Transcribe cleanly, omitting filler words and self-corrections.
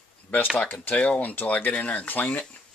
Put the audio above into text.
Best I can tell until I get in there and clean it.